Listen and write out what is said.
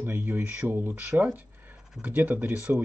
Ее еще улучшать, где-то дорисовывать.